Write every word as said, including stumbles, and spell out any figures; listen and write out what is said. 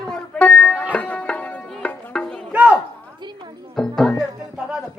ஒரு பெண் யோ! அந்த இடத்தில் தகாத.